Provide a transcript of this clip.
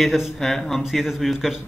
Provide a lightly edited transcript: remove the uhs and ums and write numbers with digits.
CSS है, हम CSS को यूज़ कर।